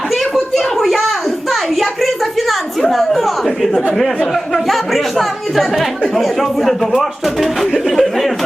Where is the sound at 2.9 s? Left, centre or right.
Centre.